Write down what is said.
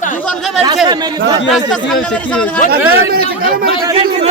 দুজনকে মেরেছে। রাস্তার সামনে মেরেছে আমাদের।